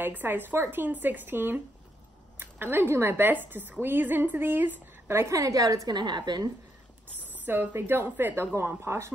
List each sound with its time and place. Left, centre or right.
0.0 s a woman's voice: right
5.9 s a woman's voice: right
7.4 s a woman's voice: right